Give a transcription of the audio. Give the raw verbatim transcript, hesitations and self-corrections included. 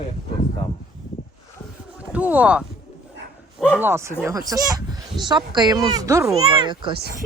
Хтось там. Хто? Глаз у нього. Ця ш- шапка йому здорова якась.